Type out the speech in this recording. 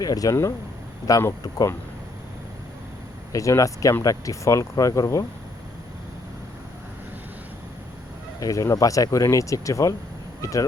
এর জন্য দাম একটু কম। এই জন্য আজকে আমরা একটি ফল ক্রয় করব। এই জন্য বাছাই করে নিয়েছি একটি ফল। এটার।